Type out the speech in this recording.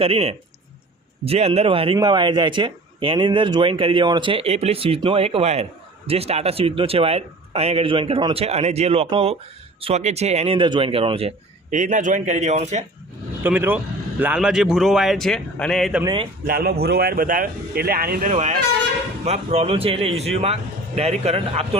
કરીને જે અંદર વાયરિંગમાં વાયર જાય છે એની અંદર જોઈન કરી દેવાનો છે. એ પેલી સ્વિચનો એક વાયર, જે સ્ટાર્ટર સ્વિચનો છે વાયર, અહીંયા આગળ જોઈન કરવાનો છે અને જે લોકનો સોકેટ છે એની અંદર જોઈન કરવાનો છે. એ રીતના જોઈન કરી દેવાનું છે. તો મિત્રો, લાલમાં જે ભૂરો વાયર છે અને એ તમને લાલમાં ભૂરો વાયર બતાવે એટલે આની અંદર વાયરમાં પ્રોબ્લેમ છે, એટલે ઇસીયુમાં ડાયરેક્ટ કરંટ આપતો.